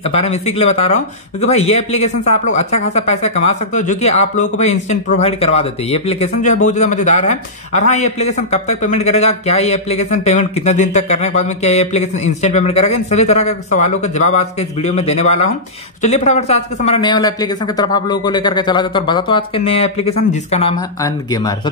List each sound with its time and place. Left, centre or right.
0.0 s speech: left